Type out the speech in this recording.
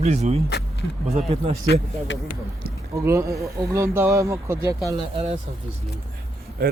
Glizuj, bo za 15. Oglądałem Kodiaka RS-a w dieslu.